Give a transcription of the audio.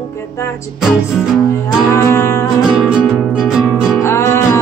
Nunca é tarde pra sonhar.